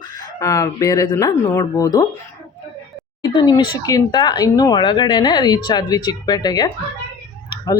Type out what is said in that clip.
ಬೇರೆದನ್ನ ನೋಡ್ಬೋದು. 5 ನಿಮಿಷಕ್ಕಿಂತ ಇನ್ನೂ ಒಳಗಡೆನೆ ರೀಚ್ ಆದ್ವಿ ಚಿಕ್ಕಪೇಟೆಗೆ. ಅಲ್ಲಿ.